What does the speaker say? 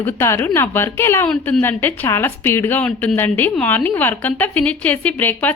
అడుగుతారు. నా వర్క్ ఎలా ఉంటుందంటే చాలా స్పీడ్గా ఉంటుందండి. మార్నింగ్ వర్క్ అంతా ఫినిష్ చేసి బ్రేక్ఫాస్ట్.